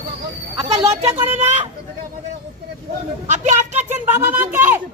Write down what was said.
আপনার লজ্জা করে না? আপনি আটকাচ্ছেন বাবা মাকে।